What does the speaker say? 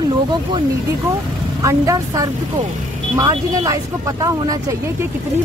लोगों को, नीडी को, अंडर सर्व्ड को, मार्जिनलाइज को पता होना चाहिए कि कितनी।